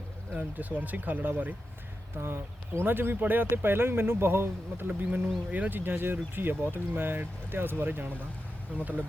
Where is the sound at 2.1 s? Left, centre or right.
Right.